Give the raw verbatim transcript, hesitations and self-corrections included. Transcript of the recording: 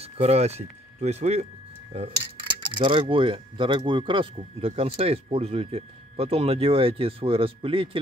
Красить. То есть вы дорогое, дорогую краску до конца используете. Потом надеваете свой распылитель.